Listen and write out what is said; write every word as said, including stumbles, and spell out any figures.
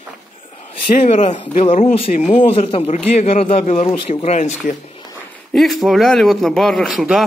Севера, Белоруссии, Мозырь, там другие города белорусские, украинские. Их сплавляли вот на баржах сюда.